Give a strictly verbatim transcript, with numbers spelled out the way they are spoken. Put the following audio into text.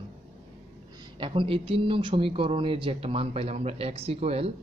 এখন এই তিন নং সমীকরণের যে একটা মান পাইলাম আমরা, এক্স ইকুয়াল।